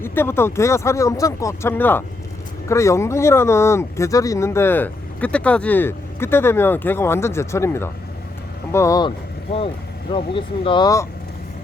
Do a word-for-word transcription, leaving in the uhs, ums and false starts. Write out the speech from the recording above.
이때부터 게가 살이 엄청 꽉 찹니다. 그래 영둥이라는 계절이 있는데 그때까지, 그때 되면 게가 완전 제철입니다. 한번 포항 들어가 보겠습니다.